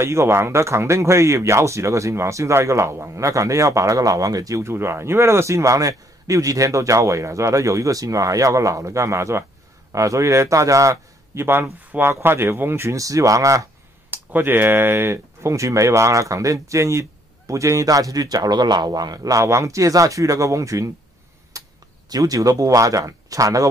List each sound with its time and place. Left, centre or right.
0.0 s a man's voice: right
11.4 s speech: right
12.9 s speech: right
14.1 s speech: right
21.5 s a sound: right
22.1 s speech: right